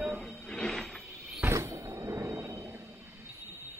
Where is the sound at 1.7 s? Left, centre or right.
Right.